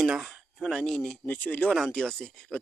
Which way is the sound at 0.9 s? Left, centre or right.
Centre.